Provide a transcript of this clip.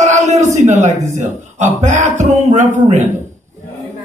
I live to see nothing like this here. A bathroom referendum.